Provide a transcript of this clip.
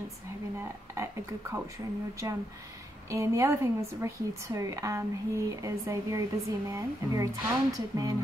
Having a good culture in your gym. And the other thing was Ricky too. He is a very busy man, a very talented man.